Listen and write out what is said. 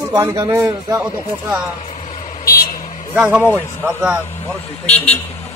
Ani kane da oto khoroksa. Gang kama bai srapjak, oro si tek.